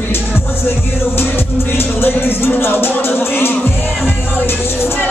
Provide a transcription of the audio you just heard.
Once they get away from me, the ladies do not wanna leave.